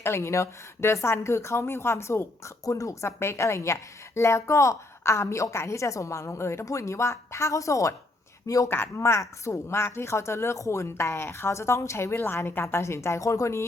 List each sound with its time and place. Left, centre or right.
0.0 s speech: left
8.7 s a woman's voice: left
12.6 s speech: left